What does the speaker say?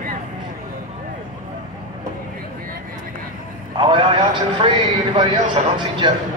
Ollie, oxen free. Anybody else? I don't see Jeff.